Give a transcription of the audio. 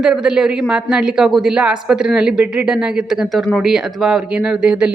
ಸಂದರ್ಭದಲ್ಲಿ ಅವರಿಗೆ ಮಾತನಾಡ್ಲಿಕ್ಕೆ ಆಗೋದಿಲ್ಲ. ಆಸ್ಪತ್ರೆಯಲ್ಲಿ ಬೆಡ್ ರಿಡನ್ ಆಗಿರ್ತಕ್ಕಂಥವ್ರು ನೋಡಿ, ಅಥವಾ ಅವ್ರಿಗೆ ಏನಾದ್ರು ದೇಹದಲ್ಲಿ.